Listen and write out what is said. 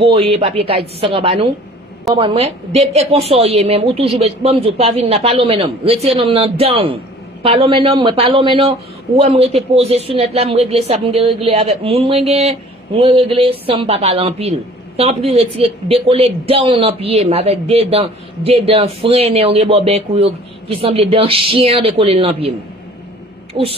Voye papye kay ti sangan ba nou. Konprann mwen? De e konsa w ye menm, ou toujou bezwen, ban m di w, pa vin la, pa lonmen non m. Retire non m nan dan w. Pa lonmen non m, mwen pa lonmen non w. Ou wè m rete poze sou nèt la, m regle sa pou m gen regle avèk moun mwen gen, mwen regle san m pa pale anpil. Tanpri retire, dekole dan w nan pye m avèk de dan, de dan frennen w gen bò bèk ou yo ki sanble dan chyen an, dekole l nan pye m. Ou.